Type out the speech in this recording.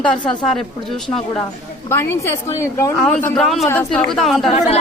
ఉంటారు sir. Sir ఎప్పుడు చూసినా కూడా బనీన్స్ వేసుకుని గ్రౌండ్ అవును సార్, గ్రౌండ్ మొత్తం తిరుగుతా ఉంటారు సార్.